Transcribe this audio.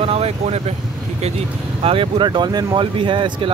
बना हुआ है कोने पे, ठीक है जी। आगे पूरा डॉलमेन मॉल भी है। इसके।